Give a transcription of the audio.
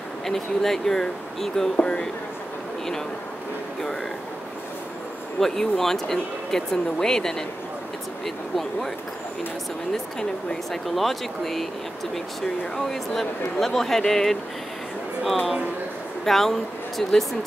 And if you let your ego or, you know, your what you want and gets in the way, then it won't work. So in this kind of way, psychologically, you have to make sure you're always level-headed, bound to listen.